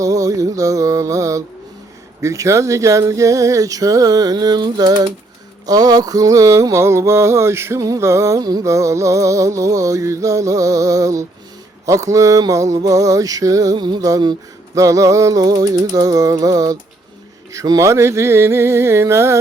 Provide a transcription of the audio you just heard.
Oy dalal. Bir kez gel geç önümden, aklım al başımdan dalal oy dalal. Aklım al başımdan dalal oy dalal. Şu Mardin'in.